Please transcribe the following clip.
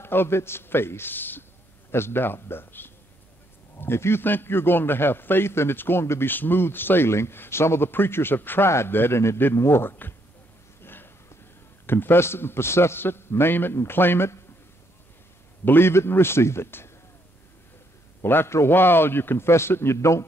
Of its face as doubt does. If you think you're going to have faith and it's going to be smooth sailing, some of the preachers have tried that and it didn't work. Confess it and possess it, name it and claim it, believe it and receive it. Well, after a while you confess it and you don't